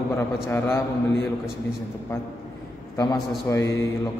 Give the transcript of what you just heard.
Beberapa cara memilih lokasi bisnis yang tepat. Pertama, sesuai.